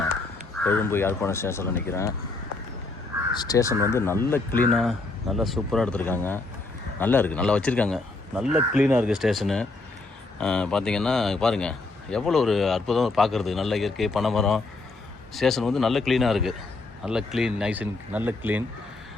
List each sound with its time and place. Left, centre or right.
0.6 s speech: centre
3.3 s a man's voice: centre